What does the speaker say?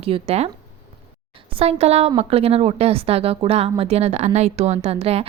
ಮುಗಿಯುತ್ತೆ. ಸಾಯಂಕಾಲ ಮಕ್ಕಳಿಗೇನಾದ್ರು ಹೊಟ್ಟೆ ಹಸಿದಾಗ ಕೂಡ ಮಧ್ಯಾಹ್ನದ ಅನ್ನ ಇತ್ತು ಅಂತಂದರೆ.